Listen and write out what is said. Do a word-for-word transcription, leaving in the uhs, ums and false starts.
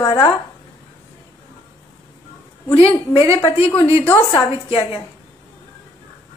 द्वारा उन्हें मेरे पति को निर्दोष साबित किया गया।